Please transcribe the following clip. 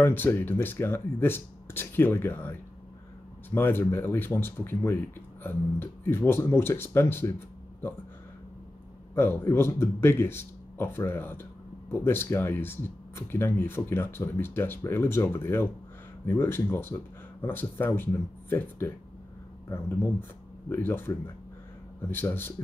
Guaranteed, and this guy, this particular guy, is mithering me at least once a fucking week, and he wasn't the most expensive, it wasn't the biggest offer I had, but this guy is, you fucking hang your fucking hat on him, he's desperate. He lives over the hill, and he works in Glossop, and that's £1,050 a month that he's offering me. And he says,